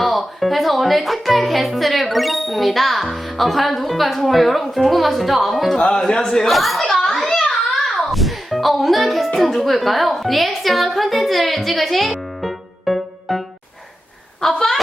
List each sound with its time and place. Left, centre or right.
0.0 s speech: centre
5.7 s a child's voice: centre
7.7 s music: centre
14.4 s a sound: centre